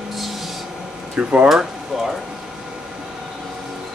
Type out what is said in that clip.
Too far? Too far.